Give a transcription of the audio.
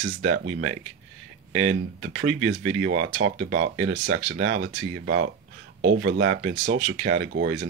That we make. In the previous video, I talked about intersectionality, about overlapping social categories and